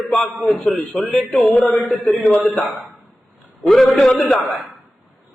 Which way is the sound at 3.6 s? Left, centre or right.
Centre.